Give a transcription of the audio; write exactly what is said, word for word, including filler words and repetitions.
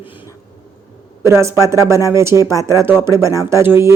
રસ પાત્રા બનાવ્યા છે. પાત્રા તો આપણે બનાવતા જોઈએ.